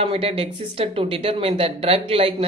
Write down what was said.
Parameter existed to determine the drug likeness.